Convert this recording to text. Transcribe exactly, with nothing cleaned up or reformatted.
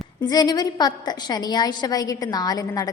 ജനുവരി പത്ത് ശനിയാഴ്ച വൈകിട്ട് നാലിന് നടക്കുന്ന.